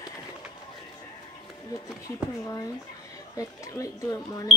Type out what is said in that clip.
You have to keep on going. You have to like do it morning.